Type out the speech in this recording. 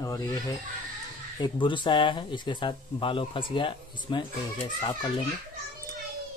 और ये है एक बुरुश आया है, इसके साथ बालों फंस गया इसमें, तो इसे साफ कर लेंगे।